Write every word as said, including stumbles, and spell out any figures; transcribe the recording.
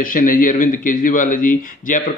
है जी, अरविंद केजरीवाल है जी, जयप्रकाश।